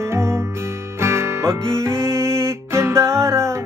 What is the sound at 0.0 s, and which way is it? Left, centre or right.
Music, right.